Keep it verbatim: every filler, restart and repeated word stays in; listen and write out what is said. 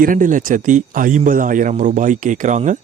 இரண்டு லட்சத்தி ஐம்பதாயிரம் ரூபாய் கேட்குறாங்க.